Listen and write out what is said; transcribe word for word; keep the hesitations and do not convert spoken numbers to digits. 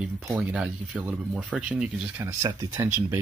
Even pulling it out, you can feel a little bit more friction. You can just kind of set the tension based.